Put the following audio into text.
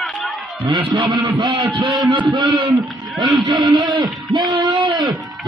And it's caught by number 5, Trey McLennan, and he's got another Leroy.